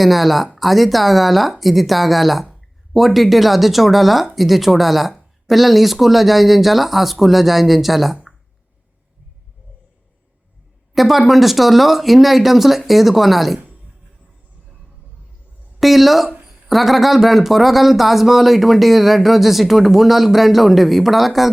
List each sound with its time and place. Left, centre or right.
0.0 s speech: centre
10.9 s speech: centre
15.8 s speech: centre
16.3 s a sound: centre
16.6 s speech: centre